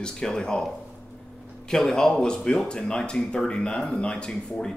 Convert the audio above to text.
Is Kelly Hall. Kelly Hall was built in 1939 to 1942.